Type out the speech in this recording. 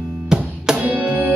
Give me.